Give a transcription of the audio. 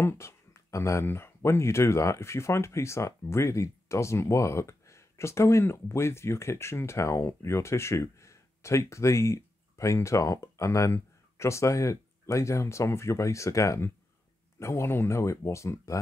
And then when you do that, if you find a piece that really doesn't work, just go in with your kitchen towel, your tissue, take the paint up, and then just lay down some of your base again. No one will know it wasn't there.